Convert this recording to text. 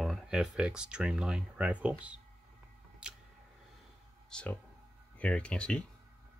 FX Streamline rifles. So here you can see.